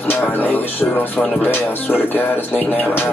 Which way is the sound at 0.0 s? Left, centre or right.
Left.